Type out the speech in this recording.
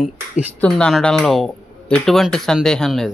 ఇస్తుందనడంలో ఎటువంటి సందేహం లేదు.